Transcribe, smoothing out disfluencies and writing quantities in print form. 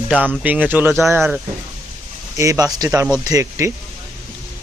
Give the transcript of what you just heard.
ডাম্পিংয়ে চলে যায়, আর এই বাসটি তার মধ্যে একটি।